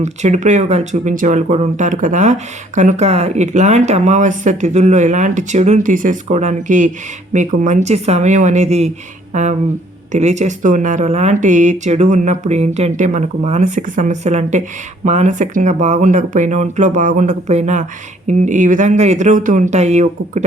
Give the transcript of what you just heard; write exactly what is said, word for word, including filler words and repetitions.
చెడు ప్రయోగాలు చూపించే వాళ్ళు కూడా ఉంటారు కదా. కనుక ఇట్లాంటి అమావాస్య తిథుల్లో ఎలాంటి చెడుని తీసేసుకోవడానికి మీకు మంచి సమయం అనేది తెలియచేస్తూ ఉన్నారు. అలాంటి చెడు ఉన్నప్పుడు ఏంటంటే మనకు మానసిక సమస్యలు, అంటే మానసికంగా బాగుండకపోయినా, ఒంట్లో బాగుండకపోయినా ఈ విధంగా ఎదురవుతూ ఉంటాయి. ఒక్కొక్కటి.